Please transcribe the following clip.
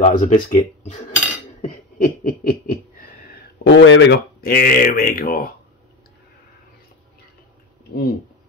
That is a biscuit. Oh, here we go. Here we go.